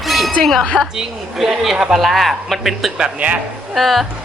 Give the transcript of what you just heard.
จริงเหรอ จริงคืออากิฮาบาระมันเป็นตึกแบบเนี้ย เออ